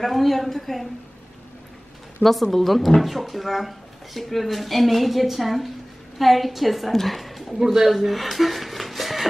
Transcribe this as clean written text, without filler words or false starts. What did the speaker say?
Ben onu yarın takayım. Nasıl buldun? Çok güzel. Teşekkür ederim. Emeği geçen herkese. Burada yazıyor.